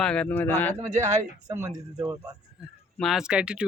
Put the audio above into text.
भागात मैदान. भागात म्हणजे आहे संबंधित जवळपास. मग आज काय टिटवी?